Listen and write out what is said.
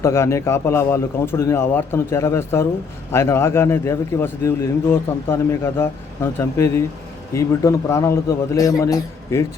పుట్టగానే కాపలా వాళ్ళు కంసుడిని ఆ వార్తను చేరవేస్తారు. ఆయన రాగానే దేవకి వసుదేవులు 8వ సంతానమే కదా నన్ను చంపేది, ఈ బిడ్డను ప్రాణాలతో వదిలేయమని ఏడ్చి.